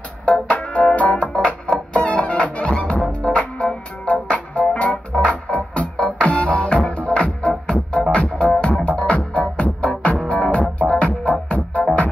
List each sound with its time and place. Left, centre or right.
0.2 s music: left
1.3 s music: centre
2.0 s music: left